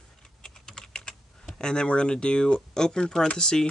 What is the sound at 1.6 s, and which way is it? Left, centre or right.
Speech, left.